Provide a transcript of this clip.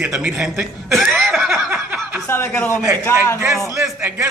7000 gente. Tú sabes que los dominicanos. El guest list.